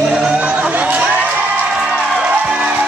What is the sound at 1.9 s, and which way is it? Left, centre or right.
Music, centre.